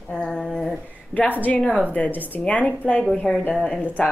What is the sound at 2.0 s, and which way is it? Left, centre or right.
Speech, left.